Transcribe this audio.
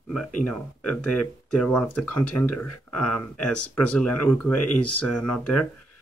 You know, they're one of the contender, as Brazil and Uruguay is not there.